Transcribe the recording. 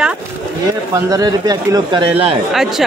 ये 15 रुपया किलो करेला है।